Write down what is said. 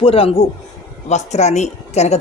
రంగు వస్త్రాన్ని కనుక.